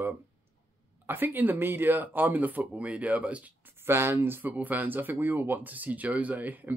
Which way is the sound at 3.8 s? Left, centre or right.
Right.